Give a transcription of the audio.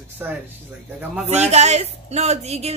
Excited. She's like, I got my glasses. Do you guys no? Do you give